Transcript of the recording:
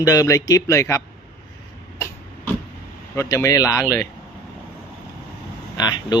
เดิมๆเลยกิฟเลยครับ รถยังไม่ได้ล้างเลย อ่ะดู